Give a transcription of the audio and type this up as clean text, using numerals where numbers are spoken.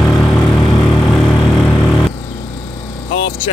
Half